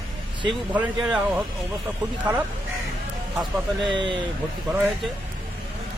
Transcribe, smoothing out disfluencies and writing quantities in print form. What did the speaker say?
সেই ভলেন্টিয়ারের অবস্থা খুবই খারাপ, হাসপাতালে ভর্তি করা হয়েছে।